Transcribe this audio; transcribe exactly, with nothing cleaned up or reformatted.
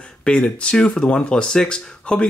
Beta two for the OnePlus six. Hope you